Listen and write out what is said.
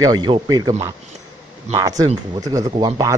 掉以后，被这个马政府这个王八。